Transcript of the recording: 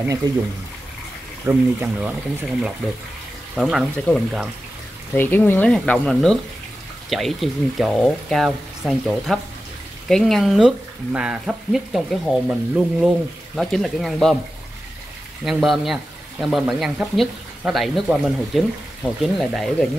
Anh em có dùng rum đi chăng nữa nó cũng sẽ không lọc được, và lúc nào nó cũng sẽ có lượng cặn. Thì cái nguyên lý hoạt động là nước chảy từ chỗ cao sang chỗ thấp. Cái ngăn nước mà thấp nhất trong cái hồ mình luôn luôn đó chính là cái ngăn bơm. Ngăn bơm nha, ngăn bơm là ngăn thấp nhất, nó đẩy nước qua bên hồ chính, hồ chính lại đẩy về.